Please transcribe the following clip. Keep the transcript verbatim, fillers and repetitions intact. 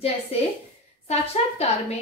जैसे साक्षात्कार में।